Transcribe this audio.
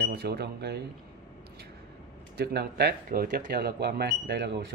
Một số trong cái chức năng test, rồi tiếp theo là qua main. Đây là một số.